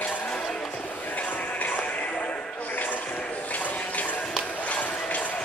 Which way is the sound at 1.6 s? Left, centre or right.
Left.